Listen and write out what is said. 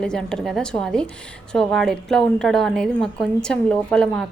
అంటారు కదా, సో అది. సో వాడు ఎట్లా ఉంటాడో అనేది మాకు కొంచెం లోపల మా.